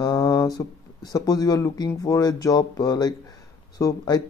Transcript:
So suppose you are looking for a job, so I